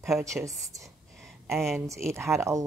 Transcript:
purchased, and it had a